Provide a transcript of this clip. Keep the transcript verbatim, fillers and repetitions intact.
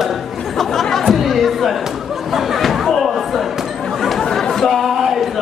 Three, four, five.